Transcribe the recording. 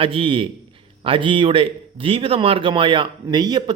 അജിയെ. അജിയുടെ ജീവിതമാർഗമായ നെയ്യപ്പ.